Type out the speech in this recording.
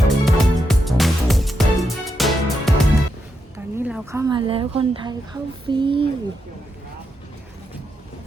ตอนนี้เราเข้ามาแล้วคนไทยเข้าฟรี